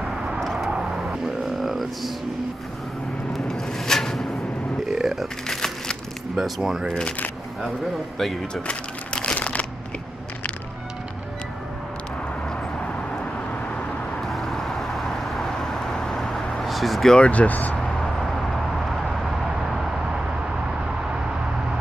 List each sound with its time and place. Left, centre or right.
0.4 s vehicle: centre
0.7 s vehicle: centre
1.6 s music: centre
3.3 s a sound: centre
4.9 s a sound: centre
5.5 s crumpling: centre
6.3 s speech: centre
6.9 s speech: centre
8.2 s speech: centre
8.6 s crumpling: left
14.2 s vehicle: centre
17.2 s speech: left